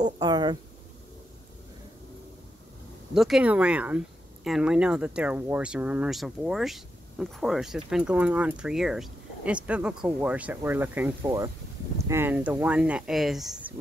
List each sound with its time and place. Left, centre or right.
0.2 s speech: centre
3.2 s speech: centre